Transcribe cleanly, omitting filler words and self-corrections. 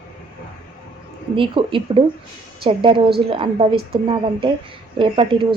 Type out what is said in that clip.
నీకు ఇప్పుడు చెడ్డ రోజులు అనుభవిస్తున్నావంటే రేపటి రోజు.